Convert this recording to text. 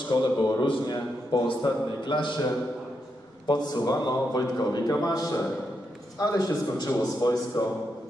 W szkole było różnie, po ostatniej klasie podsuwano Wojtkowi kamasze, ale się skończyło swojsko.